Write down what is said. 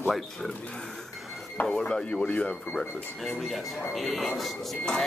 Light shit. But what about you? What do you have for breakfast? And we got some eggs, some.